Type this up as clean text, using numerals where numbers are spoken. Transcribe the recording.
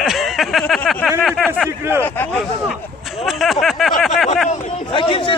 Geri vites Şükrü. Sen kimsin?